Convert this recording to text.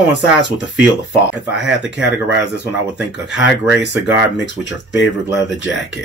Coincides with the feel of fall. If I had to categorize this one, I would think a high-grade cigar mixed with your favorite leather jacket.